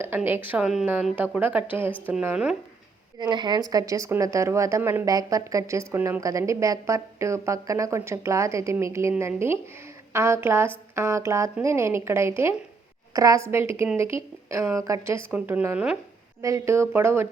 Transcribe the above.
And extra ఉన్నంతా కూడా cut చేసేస్తున్నాను. ఈ విధంగా హ్యాండ్స్ కట్ చేసుకున్న తర్వాత మనం back part cut చేసుకున్నాం కదండి. బ్యాక్ పార్ట్ పక్కన కొంచెం క్లాత్ అయితే మిగిలిందండి. ఆ క్లాత్ని నేను ఇక్కడైతే క్రాస్ బెల్ట్ కిందకి కట్ చేసుకుంటున్నాను. బెల్ట్ పొడవు.